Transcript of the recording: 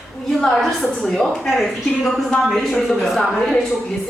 Yıllardır satılıyor. Evet, 2009'dan beri satılıyor. 2009'dan beri ve çok lezzetli.